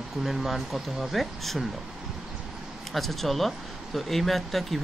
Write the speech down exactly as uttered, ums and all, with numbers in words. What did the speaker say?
গুণের মান কত হবে? শূন্য। আচ্ছা চলো, তো এই ম্যাথটা কীভাবে